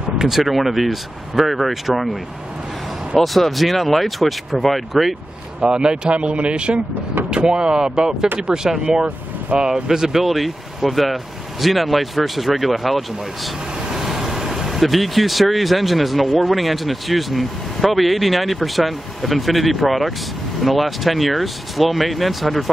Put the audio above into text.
Consider one of these very, very strongly. Also have xenon lights, which provide great nighttime illumination, about 50% more visibility with the xenon lights versus regular halogen lights. The VQ series engine is an award-winning engine that's used in probably 80-90% of Infiniti products in the last 10 years. It's low maintenance, 105